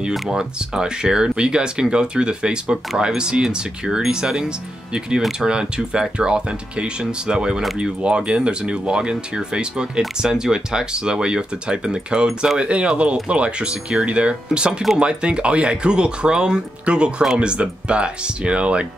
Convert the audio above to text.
You would want shared, but you guys can go through the Facebook privacy and security settings. You could even turn on two-factor authentication, so that way whenever you log in, there's a new login to your Facebook. It sends you a text, so that way you have to type in the code. So, you know, a little extra security there. Some people might think, oh yeah, Google Chrome is the best, you know, like